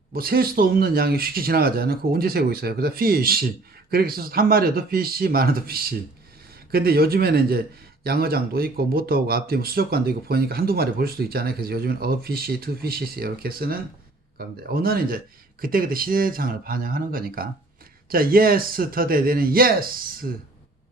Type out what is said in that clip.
뭐 셀 수도 없는 양이 쉽게 지나가잖아요. 그거 언제 세고 있어요? 그래서 fish. 그렇게 써서 한 마리도 fish, 많아도 fish. 근데 요즘에는 이제 양어장도 있고 뭣도 하고 앞뒤 뭐 수족관도 있고 보니까 한두 마리 볼 수도 있잖아요. 그래서 요즘에는 a fish, two fishes 이렇게 쓰는 건데 언어는 이제 그때그때 시대상을 반영하는 거니까. 자, yesterday는 yes.